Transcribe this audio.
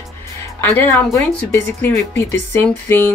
And then I'm going to basically repeat the same thing.